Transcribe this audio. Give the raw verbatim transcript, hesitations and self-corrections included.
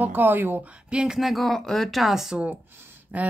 Pokoju, pięknego czasu.